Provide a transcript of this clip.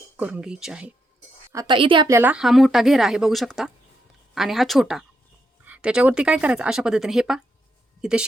करून घ्यायची आहे. आता इथे आपल्याला हा मोठा घेरा आहे बघू शकता आणि हा छोटा, त्याच्यावरती काय करायचं अशा पद्धतीने हे पहा इथे.